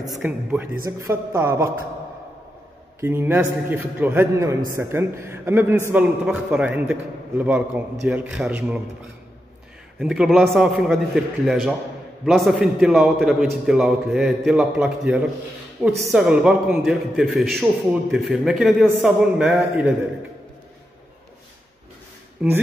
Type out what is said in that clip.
تسكن بوحديتك في الطابق. كاينين الناس اللي كيفضلوا هذا النوع من السكن. اما بالنسبة للمطبخ فراه عندك البالكون ديالك خارج من المطبخ، عندك البلاصة فين غادي دير الثلاجة، بلاصة فين دير la hotte الا بغيتي دير la hotte لهيه، دير la plaque ديالك وتستغل البالكون ديالك، دير فيه ال chauffe-eau، دير فيه الماكينة ديال الصابون، ما إلى ذلك. نزيد.